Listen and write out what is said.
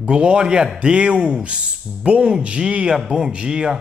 Glória a Deus! Bom dia, bom dia.